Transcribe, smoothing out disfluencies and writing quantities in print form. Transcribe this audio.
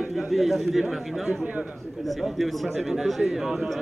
L'idée Marina, c'est l'idée aussi d'aménager.